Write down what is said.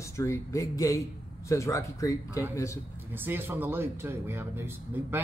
Street, big gate, says Rocky Creek, can't miss it. You can see us from the loop too. We have a new banner.